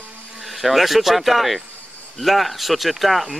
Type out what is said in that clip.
Siamo la società.